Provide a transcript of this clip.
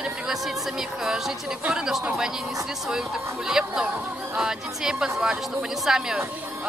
Пригласить самих жителей города, чтобы они несли свою такую лепту, детей позвали, чтобы они сами.